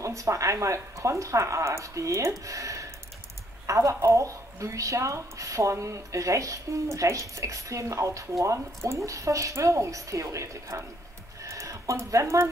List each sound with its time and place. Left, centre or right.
0.0 s a woman's voice: right
11.4 s a sound: right
12.1 s a woman's voice: right